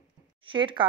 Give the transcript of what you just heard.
Share.